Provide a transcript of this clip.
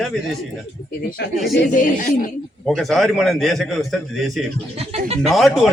విదేశీనా? ఒకసారి మనం దేశకి వస్తే దేశీ అయిపోతుంది. నాటు.